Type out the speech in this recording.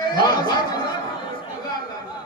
वाह।